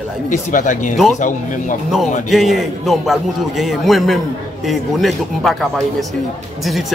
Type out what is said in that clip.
E si pa ta genyen, kisa ou menm w ap mande? Non, genyen, non, m pral montre w genyen. Mwen menm, e gwo nèg, donk m pa ka pa remèsye 18.